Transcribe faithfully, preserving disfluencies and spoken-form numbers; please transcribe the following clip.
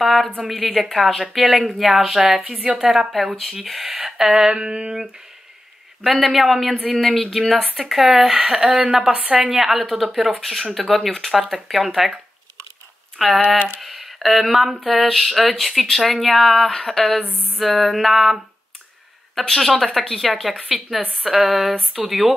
Bardzo mili lekarze, pielęgniarze, fizjoterapeuci. Będę miała między innymi gimnastykę na basenie, ale to dopiero w przyszłym tygodniu, w czwartek, piątek. Mam też ćwiczenia z, na, na przyrządach takich jak, jak fitness studiu.